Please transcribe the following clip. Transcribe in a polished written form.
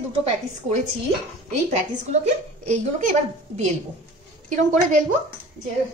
দুটো প্যাটিস করেছি, এই প্যাটিসগুলোকে এইগুলোকে এবার বেলবো। কিরম করে বেলবো, যে